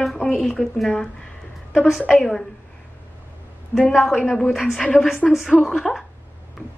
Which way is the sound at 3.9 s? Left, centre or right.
Centre.